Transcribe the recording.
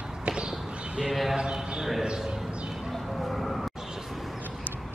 Yeah, there is.